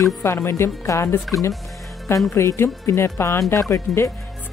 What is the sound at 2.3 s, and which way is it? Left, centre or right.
Speech, left.